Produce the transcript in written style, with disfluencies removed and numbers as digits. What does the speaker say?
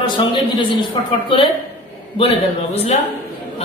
সঙ্গে দুটো জিনিস ফটফট করে বলে ফেলবা, বুঝলা?